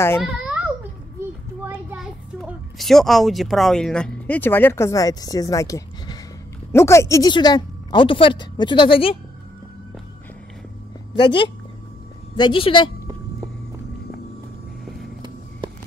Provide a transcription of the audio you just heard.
Все Ауди, правильно. Видите, Валерка знает все знаки. Ну-ка, иди сюда. Аутоферт, вот сюда зайди. Зайди. Зайди сюда.